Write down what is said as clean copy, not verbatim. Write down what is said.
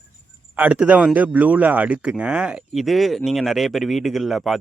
அடுத்ததாக வந்து ப்ளூவில் அடுக்குங்க. இது நீங்கள் நிறைய பேர் வீடுகளில்.